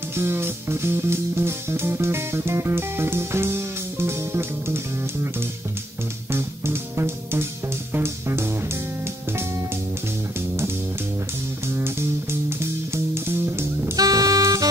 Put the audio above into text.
(no speech)